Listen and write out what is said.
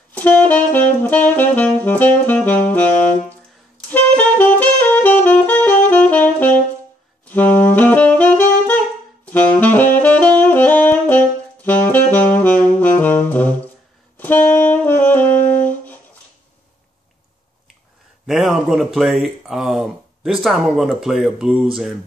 Now I'm going to play, this time I'm going to play a blues in